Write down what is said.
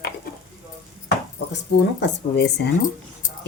ఒక స్పూను పసుపు వేసాను.